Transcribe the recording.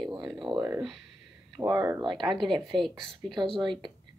One or like I get it fixed because like.